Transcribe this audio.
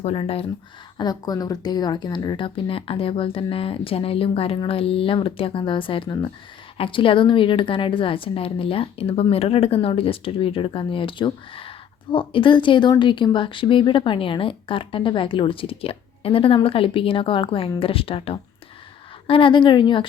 പോലെ ഉണ്ടായിരുന്നു. അതൊക്കെ ഒന്ന് വൃത്തിയാക്കി തുടയ്ക്കുന്നുണ്ട് കേട്ടോ. പിന്നെ അതേപോലെ തന്നെ ജനലും കാര്യങ്ങളും എല്ലാം വൃത്തിയാക്കുന്ന ദിവസമായിരുന്നു ഇന്ന്. ആക്ച്വലി അതൊന്നും വീഡിയോ എടുക്കാനായിട്ട് സാധിച്ചിട്ടുണ്ടായിരുന്നില്ല. ഇന്നിപ്പോൾ മിറർ എടുക്കുന്നതുകൊണ്ട് ജസ്റ്റ് ഒരു വീഡിയോ എടുക്കാമെന്ന് വിചാരിച്ചു. അപ്പോൾ ഇത് ചെയ്തുകൊണ്ടിരിക്കുമ്പോൾ അക്ഷി ബേബിയുടെ പണിയാണ് കർട്ടന്റെ ബാക്കിൽ ഒളിച്ചിരിക്കുക. എന്നിട്ട് നമ്മൾ കളിപ്പിക്കാനൊക്കെ ആൾക്ക് ഭയങ്കര ഇഷ്ടമാണ് കേട്ടോ. അങ്ങനെ അതും കഴിഞ്ഞു.